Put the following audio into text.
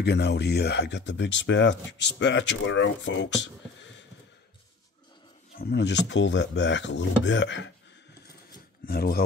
Out here. I got the big spatula out, folks. I'm going to just pull that back a little bit. That'll help.